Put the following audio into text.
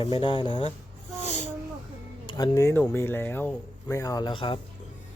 ไม่ได้นะ พ่อน้องบอก อันนี้หนูมีแล้วไม่เอาแล้วครับ